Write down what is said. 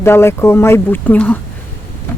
Далекого майбутнього.